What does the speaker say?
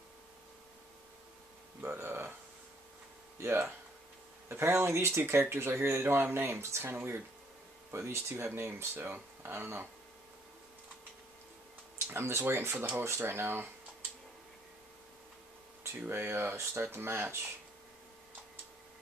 But, yeah. Apparently these two characters right here, they don't have names. It's kind of weird. But these two have names, so I don't know. I'm just waiting for the host right now to start the match.